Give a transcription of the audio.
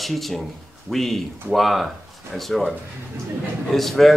Teaching, we, wa, and so on, is very.